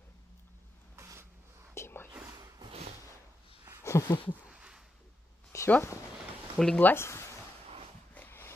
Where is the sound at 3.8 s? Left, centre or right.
Left.